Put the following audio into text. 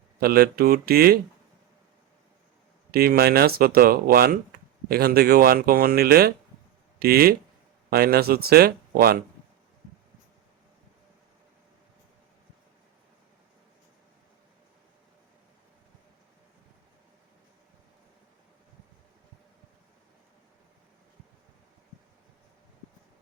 তাহলে 2t t minus কত? One. এখান থেকে ওয়ান কমন নিলে টি মাইনাস হচ্ছে ওয়ান।